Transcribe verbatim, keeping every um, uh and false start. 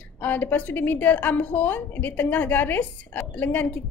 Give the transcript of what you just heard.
Uh, lepas tu di middle armhole, di tengah garis uh, lengan kita.